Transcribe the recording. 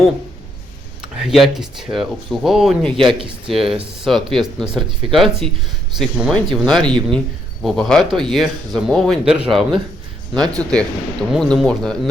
Якість обслуговування, якість, соответственно, сертифікацій всіх моментів на рівні, бо багато є замовлень державних на цю техніку. Тому не можна.